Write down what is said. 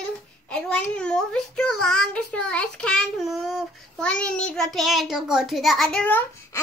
And when it moves too long, so it can't move. When it needs repair, it'll go to the other room.